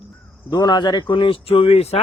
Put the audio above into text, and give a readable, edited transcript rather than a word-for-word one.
2019, 24.